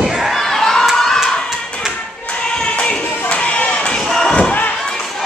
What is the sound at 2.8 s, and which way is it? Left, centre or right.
Music, left.